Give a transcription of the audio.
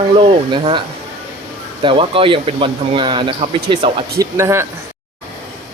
โล่งนะฮะ แต่ว่าก็ยังเป็นวันทำงานนะครับ ไม่ใช่เสาร์อาทิตย์นะฮะ